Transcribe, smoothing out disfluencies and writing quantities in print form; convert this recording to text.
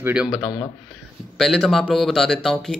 Video में बताऊंगा। पहले तो मैं आप लोगों को बता देता हूं कि